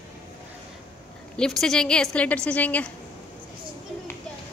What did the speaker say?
Lift से जाएंगे, escalator से जाएंगे?